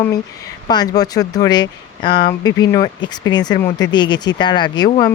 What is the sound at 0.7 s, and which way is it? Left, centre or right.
Speech, centre.